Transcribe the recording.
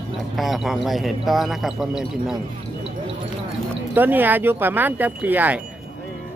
ราคาห้องไว้เห็นต่อนะครับพ่อแม่พี่น้อง ตัวนี้อายุประมาณจะปีไอ